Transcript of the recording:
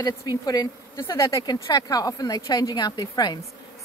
It's been put in, just so that they can track how often they're changing out their frames.